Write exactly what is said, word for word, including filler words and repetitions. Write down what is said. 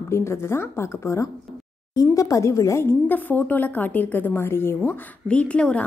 அப்படின்றது தான் பார்க்க போகிறோம். இந்த பதிவில் இந்த ஃபோட்டோவில் காட்டியிருக்கிறது மாதிரியேவும் வீட்டில் ஒரு